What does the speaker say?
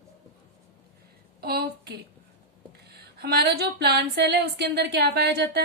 Okay, हमारा जो plant cell है उसके अंदर क्या पाया जाता है?